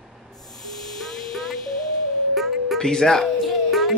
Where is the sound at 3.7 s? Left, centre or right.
Centre.